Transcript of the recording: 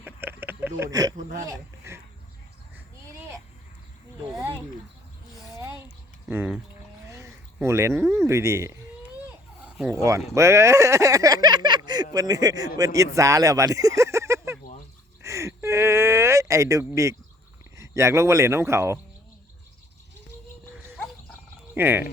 ดูนี่ทนทานเลย ดีดี ดูก็ดีดี ดีเอ้ย หูเล่นดูดี หูอ่อน เบ้ย เพิ่นอิจฉาแล้วบัดนี้ เอ้ย ไอ้ดุกดิก อยากลงมาเล่นนำเขา เออ